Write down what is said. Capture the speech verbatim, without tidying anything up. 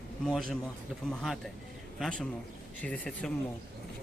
Можемо допомагати нашому шістдесят сьомому.